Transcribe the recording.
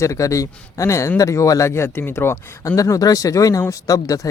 કરી અને અંદર જોવા લાગી હતી. મિત્રો, અંદરનું દ્રશ્ય જોઈને હું સ્તબ્ધ થઈ.